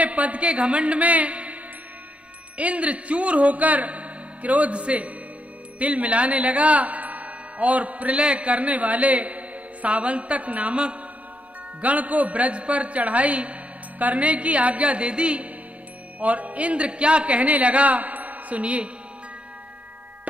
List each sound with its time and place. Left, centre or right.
0.0 s a man's voice: right